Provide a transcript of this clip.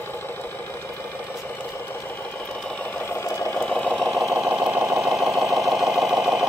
(no speech)